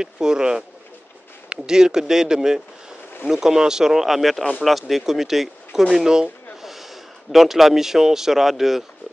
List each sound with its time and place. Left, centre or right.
0.0 s speech: centre